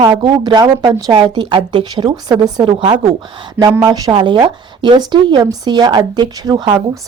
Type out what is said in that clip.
ಹಾಗೂ ಗ್ರಾಮ ಪಂಚಾಯತಿ ಅಧ್ಯಕ್ಷರು, ಸದಸ್ಯರು ಹಾಗೂ ನಮ್ಮ ಶಾಲೆಯ ಎಸ್ಡಿಎಂಸಿಯ ಅಧ್ಯಕ್ಷರು ಹಾಗೂ.